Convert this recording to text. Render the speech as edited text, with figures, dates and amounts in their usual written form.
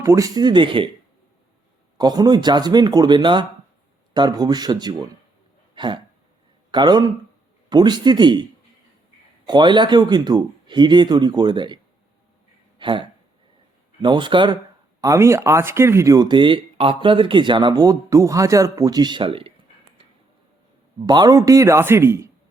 পরিস্থিতি দেখে কখনোই জাজমেন্ট করবে না তার ভবিষ্যৎ জীবন। হ্যাঁ, কারণ পরিস্থিতি কয়লাকেও কিন্তু হিরে তৈরি করে দেয়। হ্যাঁ, নমস্কার, আমি আজকের ভিডিওতে আপনাদেরকে জানাবো 2025 সালে 12টি রাশিরই।